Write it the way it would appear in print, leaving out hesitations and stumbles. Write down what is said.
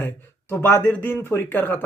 তো বাদের দিন পরীক্ষার খাতা।